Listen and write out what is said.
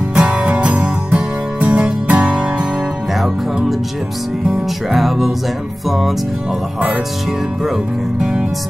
Now come the gypsy who travels and flaunts all the hearts she had broken.